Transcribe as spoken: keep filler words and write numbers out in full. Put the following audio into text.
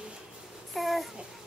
Perfect.